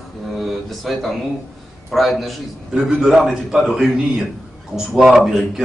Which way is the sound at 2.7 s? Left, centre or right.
Centre.